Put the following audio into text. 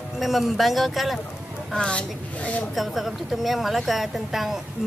Memang membanggakan lah. Perkara-perkara macam tu memanglah tentang.